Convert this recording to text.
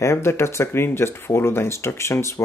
Have the touch screen, just follow the instructions.